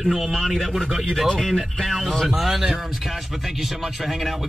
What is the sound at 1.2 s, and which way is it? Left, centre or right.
Speech, centre.